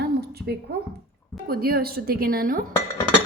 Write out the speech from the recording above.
ಮುಚ್ಚಬೇಕು. ಕುದಿಯೋ ಅಷ್ಟೊತ್ತಿಗೆ ನಾನು.